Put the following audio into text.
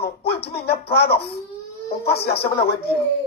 No, wontumi nyɛ proud of nkwasi asɛm na wadie no.